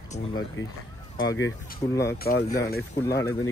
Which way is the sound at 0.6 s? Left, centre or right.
Left.